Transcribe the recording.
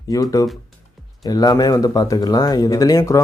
YouTube எல்லாமே வந்து பார்த்துக்கலாம். இதுலேயும்.